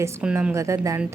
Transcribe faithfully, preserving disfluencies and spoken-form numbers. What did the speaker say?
వేసుకున్నాం కదా, దాని.